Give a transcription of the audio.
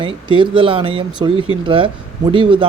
தேர்தல் ஆணையம் சொல்கின்ற முடிவுதான்.